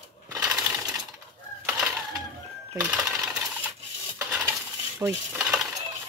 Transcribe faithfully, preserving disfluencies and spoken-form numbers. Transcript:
Hoy. Hoy.